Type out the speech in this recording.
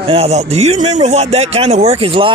And I thought, do you remember what that kind of work is like?